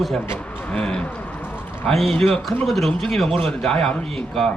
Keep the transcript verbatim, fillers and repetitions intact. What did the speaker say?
보세요 한번. 예. 아니, 이거 큰 물건들 움직이면 모르겠는데 아예 안 움직이니까.